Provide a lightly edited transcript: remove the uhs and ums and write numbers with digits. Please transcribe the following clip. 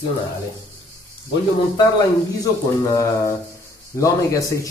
Voglio montarla in viso con l'Omega 600.